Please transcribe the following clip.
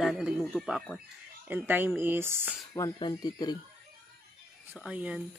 And nagluto pa ako. And time is 1:23. So, ayan.